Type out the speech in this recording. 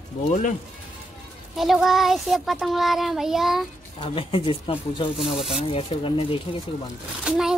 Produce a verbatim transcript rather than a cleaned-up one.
बोल। Hello guys, ये पतंग उड़ा रहे हैं भैया। अबे जितना पूछा उतना बताना। ऐसे करने देखें किसी को बांधते नहीं।